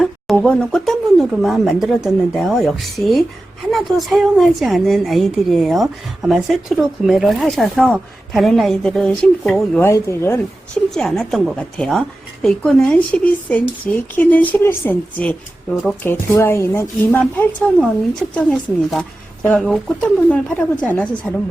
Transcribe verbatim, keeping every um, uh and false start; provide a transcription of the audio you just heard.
오 번은 꽃단분으로만 만들어졌는데요. 역시 하나도 사용하지 않은 아이들이에요. 아마 세트로 구매를 하셔서 다른 아이들은 심고 이 아이들은 심지 않았던 것 같아요. 입구는 십이 센티미터, 키는 십일 센티미터, 요렇게 두 아이는 이만 팔천 원 측정했습니다. 제가 요 꽃단분을 팔아보지 않아서 잘은